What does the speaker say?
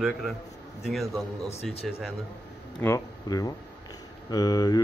Leukere dingen dan als DJ zijnde. Ja, prima.